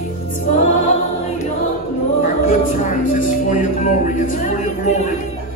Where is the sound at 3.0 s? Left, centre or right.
Left.